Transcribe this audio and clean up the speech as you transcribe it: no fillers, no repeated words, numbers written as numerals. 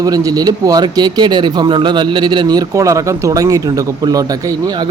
ജില്ലയിൽ Poovar KK diary ഫാമിലുണ്ട്. നല്ല രീതിയിൽ നീർക്കോളിറക്കം തുടങ്ങിയിട്ടുണ്ട് കൊപ്പിളിലോട്ടൊക്കെ. ഇനി.